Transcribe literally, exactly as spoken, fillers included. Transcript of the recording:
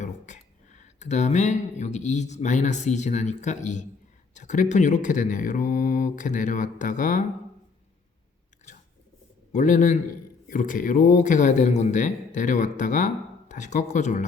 요렇게. 그 다음에 여기 이, 마이너스 이 지나니까 이. 자, 그래프는 이렇게 되네요. 이렇게 내려왔다가, 그죠? 원래는 이렇게 이렇게 가야 되는 건데 내려왔다가 다시 꺾어져 올라.